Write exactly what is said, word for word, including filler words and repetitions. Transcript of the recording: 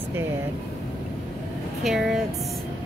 Instead. Carrots.